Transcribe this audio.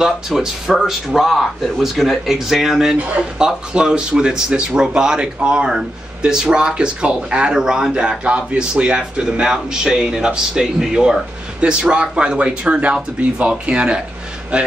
Up to its first rock that it was going to examine up close with this robotic arm. This rock is called Adirondac, obviously after the mountain chain in upstate New York. This rock, by the way, turned out to be volcanic.